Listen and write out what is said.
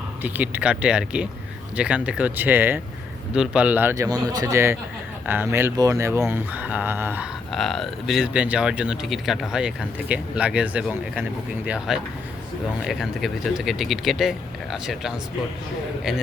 Ticket কাটে আর কি, যেখান থেকে হচ্ছে দূরপাল্লার, যেমন হচ্ছে যে মেলবোর্ন এবং ব্রিসবেন যাওয়ার জন্য টিকিট কাটা হয় এখান থেকে, লাগেজ এবং এখানে বুকিং দেওয়া হয় এবং এখান থেকে ভিতর থেকে টিকিট কেটে আছে ট্রান্সপোর্ট।